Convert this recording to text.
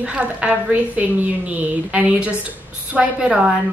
You have everything you need and you just swipe it on.